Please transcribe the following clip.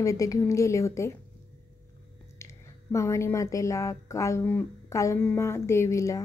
नैवेद्य घेऊन गेले होते भवानी मातेला, कालम्मा देवीला.